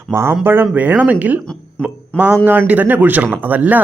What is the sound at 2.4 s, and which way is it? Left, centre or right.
Speech, right.